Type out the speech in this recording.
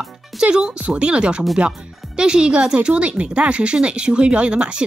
最终锁定了调查目标。那是一个在州内每个大城市内巡回表演的马戏。